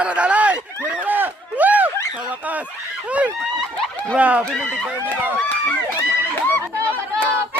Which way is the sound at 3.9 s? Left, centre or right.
Centre.